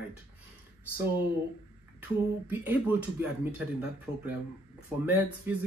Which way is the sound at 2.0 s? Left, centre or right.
Centre.